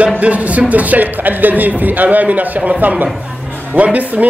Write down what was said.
جد سبت الشيخ الذي في أمامنا الشيخ Massamba وباسم.